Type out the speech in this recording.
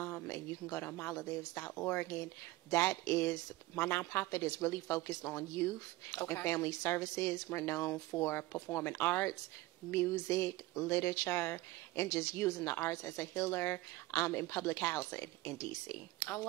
And you can go to amalalives.org, and that is, my nonprofit is really focused on youth and family services. We're known for performing arts, music, literature, and just using the arts as a healer in public housing in DC. I